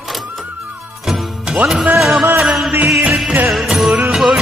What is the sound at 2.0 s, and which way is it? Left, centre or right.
Speech, centre.